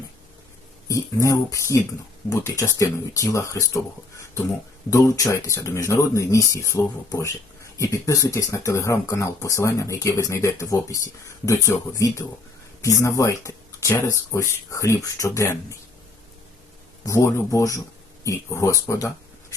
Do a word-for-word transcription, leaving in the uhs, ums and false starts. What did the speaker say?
І необхідно бути частиною тіла Христового. Тому долучайтеся до міжнародної місії Слово Боже і підписуйтесь на телеграм-канал, посилання на яке ви знайдете в описі до цього відео. Пізнавайте через ось хліб щоденний волю Божу і Господа.